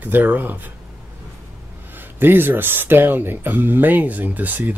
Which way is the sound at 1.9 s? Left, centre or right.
Right.